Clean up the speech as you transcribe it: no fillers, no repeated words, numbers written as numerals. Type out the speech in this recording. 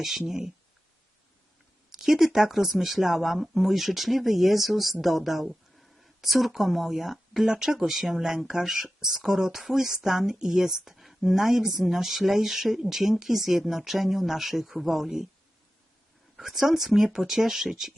Wcześniej. Kiedy tak rozmyślałam, mój życzliwy Jezus dodał: Córko moja, dlaczego się lękasz, skoro twój stan jest najwznioślejszy dzięki zjednoczeniu naszych woli? Chcąc mnie pocieszyć